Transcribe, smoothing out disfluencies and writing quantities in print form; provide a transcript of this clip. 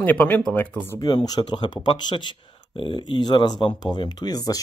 Nie pamiętam, jak to zrobiłem, muszę trochę popatrzeć i zaraz Wam powiem. Tu jest.